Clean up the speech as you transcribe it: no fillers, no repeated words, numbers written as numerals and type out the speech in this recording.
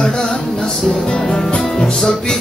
Nacer un salpicón.